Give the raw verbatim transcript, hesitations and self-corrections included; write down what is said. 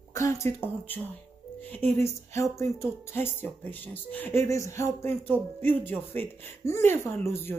Count it all joy. It is helping to test your patience. It is helping to build your faith. Never lose your